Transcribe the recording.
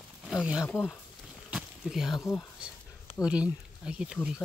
여기하고 여기하고 어린 아기 둘이가.